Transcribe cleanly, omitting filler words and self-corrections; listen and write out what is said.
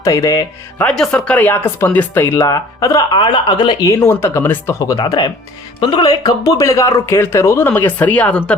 ಇದೆ, ರಾಜ್ಯ ಸರ್ಕಾರ ಯಾಕೆ ಸ್ಪಂದಿಸ್ತಾ ಇಲ್ಲ, ಅದರ ಆಳ ಅಗಲ ಏನು ಅಂತ ಗಮನಿಸ್ತಾ ಹೋಗೋದಾದ್ರೆ ಬಂಧುಗಳೇ, ಕಬ್ಬು ಬೆಳೆಗಾರರು ಕೇಳ್ತಾ ಇರೋದು ನಮಗೆ ಸರಿಯಾದಂತ